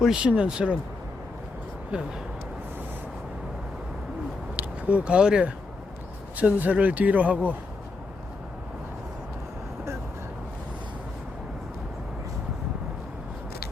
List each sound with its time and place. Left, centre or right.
0.0 s speech: centre
1.9 s speech: centre
4.5 s speech: centre